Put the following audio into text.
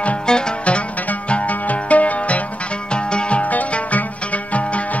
(no speech)